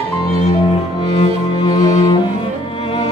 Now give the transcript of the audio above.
(no speech)